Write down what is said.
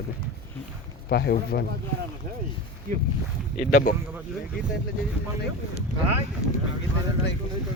પાસે ઉભવાનું એ ડબ્બો.